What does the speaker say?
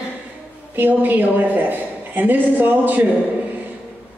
Popoff. And this is all true.